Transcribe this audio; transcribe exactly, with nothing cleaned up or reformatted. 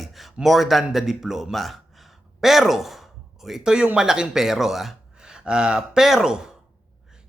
More than the diploma. Pero, ito yung malaking pero ah. Ah, pero,